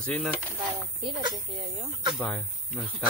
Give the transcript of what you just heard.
Cocina. Vaya, sí les decía yo. Vaya, no está.